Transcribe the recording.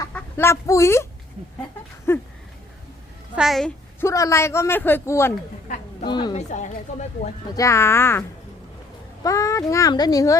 หลับปุ๋ย ใส่ชุดอะไรก็ไม่เคยกวน ไม่ใส่อะไรก็ไม่กลัว จ้า ป้าดงามได้อนี่เฮ้ย